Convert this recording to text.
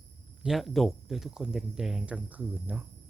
เนี่ยดกเลยทุกคนแดงๆกลางคืนเนาะ